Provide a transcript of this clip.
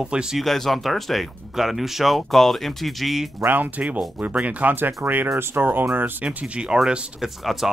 Hopefully see you guys on Thursday. We've got a new show called MTG Roundtable. We bring in content creators, store owners, MTG artists. It's